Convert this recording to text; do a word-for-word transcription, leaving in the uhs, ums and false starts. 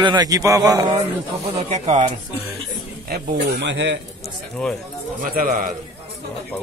Olhando aqui pra... Não, não compra não, que é caro. É boa, mas é... Não é? Martelado.